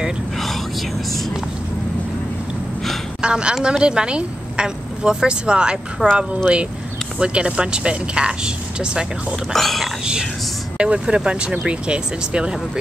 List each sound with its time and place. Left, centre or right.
3.2 s a woman's voice: centre
9.5 s speech: centre
10.8 s speech: right